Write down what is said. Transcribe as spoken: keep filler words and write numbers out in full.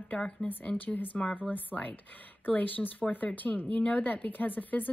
Darkness into his marvelous light. Galatians four thirteen. You know that because of physical